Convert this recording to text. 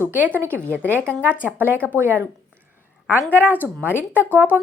సుకేతునికి వ్యతిరేకంగా చెప్పలేకపోయారు. అంగరాజు మరింత కోపం.